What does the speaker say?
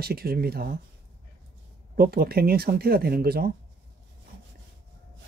시켜줍니다. 로프가 평행 상태가 되는 거죠.